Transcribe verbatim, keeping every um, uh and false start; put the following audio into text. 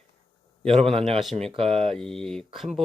여러분 안녕하십니까? 이 캄보.